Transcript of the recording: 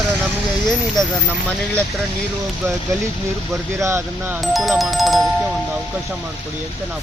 ನಮಗೆ ಏನಿಲ್ಲ ಸರ್, ನಮ್ಮ ಮನೆಗಳ ಹತ್ರ ನೀರು ಗಲೀಜು ನೀರು ಬರ್ದಿರ ಅದನ್ನು ಅನುಕೂಲ ಮಾಡಿಕೊಡೋದಕ್ಕೆ ಒಂದು ಅವಕಾಶ ಮಾಡಿಕೊಡಿ ಅಂತ ನಾವು.